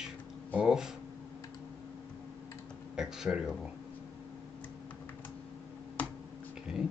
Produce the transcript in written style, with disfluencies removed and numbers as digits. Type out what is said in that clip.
Of x variable. Okay.